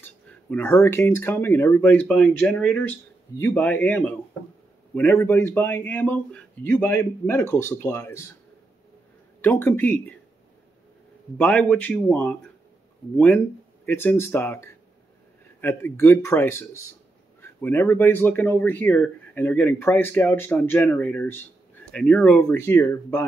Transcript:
When a hurricane's coming and everybody's buying generators, you buy ammo. When everybody's buying ammo, you buy medical supplies. Don't compete. Buy what you want when it's in stock at the good prices. When everybody's looking over here and they're getting price gouged on generators, and you're over here buying